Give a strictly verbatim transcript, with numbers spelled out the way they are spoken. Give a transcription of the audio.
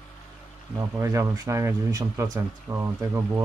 No powiedziałbym przynajmniej dziewięćdziesiąt procent, bo tego było.